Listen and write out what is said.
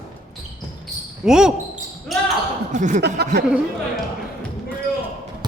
오!